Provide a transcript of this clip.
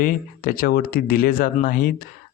त्याच्यावरती दिले जात नाहीत.